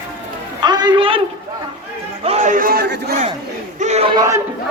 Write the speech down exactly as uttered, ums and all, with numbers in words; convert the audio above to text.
I want, I want, you want.